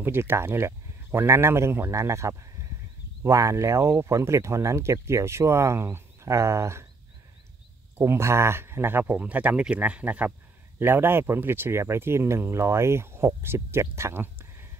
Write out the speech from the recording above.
พฤศจิกายนนี่แหละหนนั้นนะไม่ถึงหนนั้นนะครับ หว่านแล้วผลผลิตหนนั้นเก็บเกี่ยวช่วง กุมภานะครับผมถ้าจำไม่ผิดนะครับ แล้วได้ผลผลิตเฉลี่ยไปที่167ถัง